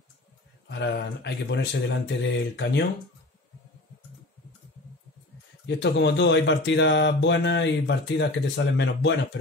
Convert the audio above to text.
Ahora hay que ponerse delante del cañón. Y esto como todo, hay partidas buenas y partidas que te salen menos buenas, pero